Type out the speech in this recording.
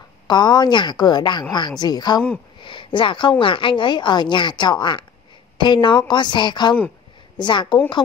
Có nhà cửa đàng hoàng gì không? Dạ không ạ, anh ấy ở nhà trọ ạ. Thế nó có xe không? Dạ cũng không.